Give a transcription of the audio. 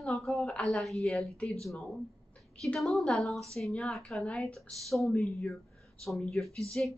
Encore à la réalité du monde, qui demande à l'enseignant à connaître son milieu physique.